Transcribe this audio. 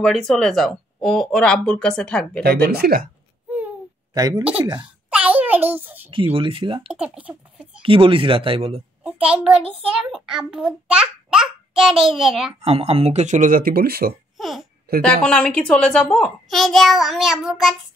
বাড়ি চলে যাও, ও ওর আব্বুর কাছে থাকবে। তাই বলেছিলা? তাই বলেছিলা? তাই বলেছি। কি বলেছিলা? কি বলেছিলা তাই বলো। তাই বলেছিলাম আব্বুটা চলে গেল। আম্মুকে চলে যেতে বলিস? তো এখন আমি কি চলে যাব? হ্যাঁ যাও, আমি আব্বুর কাছে।